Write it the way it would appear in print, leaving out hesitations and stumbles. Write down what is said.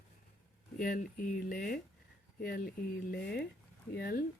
L E le, L E le, L.